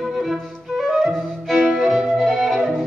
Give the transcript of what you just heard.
(no speech)